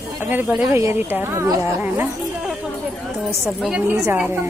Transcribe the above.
और मेरे बड़े भैया रिटायर होने जा रहे हैं ना, तो सब लोग वहीं जा रहे हैं।